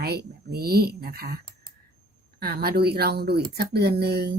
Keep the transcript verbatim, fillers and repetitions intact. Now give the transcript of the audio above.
แบบนี้นะคะ อ่ามาดูอีกลองดูอีกสักเดือนหนึ่ง